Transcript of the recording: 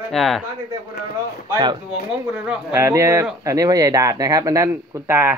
มาตั้งแต่คนละเนาะไปสวงมงคนละเนาะ อันนี้พ่อใหญ่ดาดนะครับอันนั้นคุณตา